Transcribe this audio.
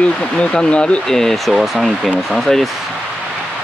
ム感のある、昭和3系の3歳です。